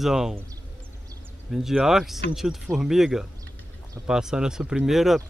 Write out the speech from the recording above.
Vim de Arque sentido Formiga. Tá passando essa primeira